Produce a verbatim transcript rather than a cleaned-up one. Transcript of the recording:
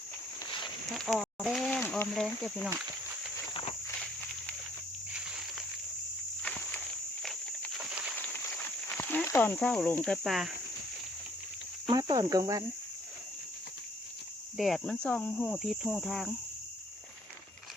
ถ้าออมแรงออมแรงจ้ะพี่น้อง มาตอนเช้าลงแต่ป่า มาตอนกลางวัน แดดมันส่องหูทิศหูทาง